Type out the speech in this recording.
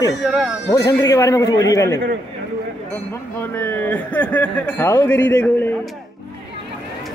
भोले शंकर के बारे में कुछ बोलिए पहले। आओ गरी दे गोले।